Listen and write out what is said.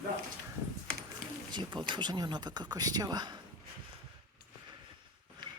Gdzie po otworzeniu nowego kościoła.